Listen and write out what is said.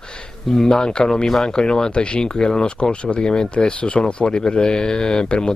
Mi mancano i 95 che l'anno scorso praticamente adesso sono fuori per motivi.